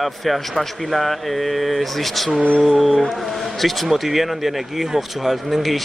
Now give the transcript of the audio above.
Für ein paar Spieler sich zu motivieren und die Energie hochzuhalten, denke ich.